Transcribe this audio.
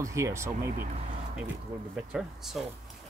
Here, so maybe it will be better. So.